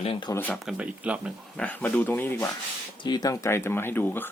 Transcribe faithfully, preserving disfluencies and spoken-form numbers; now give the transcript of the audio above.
เรื่องโทรศัพท์กันไปอีกรอบหนึ่งนะมาดูตรงนี้ดีกว่า ที่ตั้งใจจะมาให้ดูก็